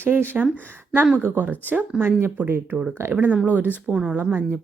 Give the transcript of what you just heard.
ശേഷം നമുക്ക് കുറച്ച് മഞ്ഞൾപ്പൊടി ഇട്ട് കൊടുക്കുക. ഇവിടെ നമ്മൾ 1 സ്പൂണോളം മഞ്ഞൾപ്പൊടി.